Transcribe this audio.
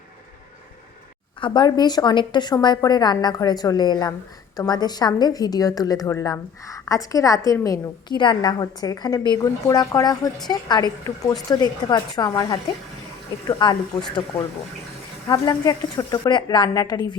আবার বেশ অনেকটা সময় পরে রান্নাঘরে চলে এলাম, তোমাদের সামনে ভিডিও তুলে ধরলাম। আজকে রাতের মেনু কি রান্না হচ্ছে, এখানে বেগুন পোড়া করা হচ্ছে আর একটু পোস্ত দেখতে পাচ্ছ আমার হাতে, একটু আলু পোস্ত করব। ভাবলাম যে একটা ছোট্ট করে রান্নাটারই।